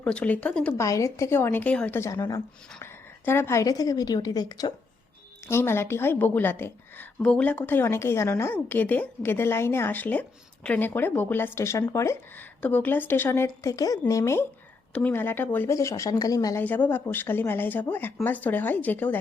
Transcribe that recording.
প্রচলিত, কিন্তু বাইরের থেকে অনেকেই হয়তো জানো না। যারা বাইরে থেকে ভিডিওটি দেখছো, এই মেলাটি হয় বগুলাতে। বগুলা কোথায় অনেকেই জানো না। গেদে গেদে লাইনে আসলে ট্রেনে করে বগুলা স্টেশন পড়ে। তো বগুলা স্টেশনের থেকে নেমেই তুমি মেলাটা বলবে যে শ্মশানকালী মেলায় যাব বা পৌষকালী মেলায় যাব। এক মাস ধরে হয়, যে কেউ।